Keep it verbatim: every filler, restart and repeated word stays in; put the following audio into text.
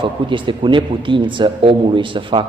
Făcut este cu neputință omului să facă.